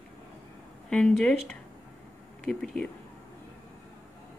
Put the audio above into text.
and just keep it here.